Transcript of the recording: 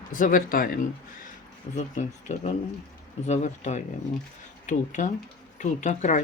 Завертаємо з одної сторони, завертаємо тут, тут край.